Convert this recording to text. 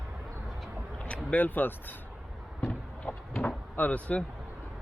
Belfast arası.